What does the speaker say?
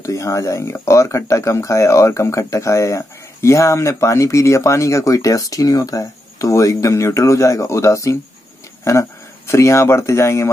तो यहाँ आ जाएंगे। और खट्टा कम खाया, और कम खट्टा खाया, यहाँ हमने पानी पी लिया, पानी का कोई टेस्ट ही नहीं होता है, तो वो एकदम न्यूट्रल हो जाएगा, उदासीन, है ना। फिर यहाँ बढ़ते जाएंगे।